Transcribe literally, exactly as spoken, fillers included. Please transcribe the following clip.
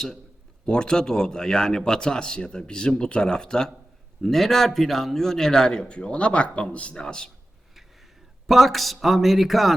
Orta Doğu'da, yani Batı Asya'da, bizim bu tarafta neler planlıyor, neler yapıyor, ona bakmamız lazım. Pax Americana.